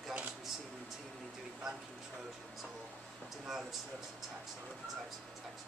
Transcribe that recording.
Gangs we see routinely doing banking trojans or denial of service attacks or other types of attacks.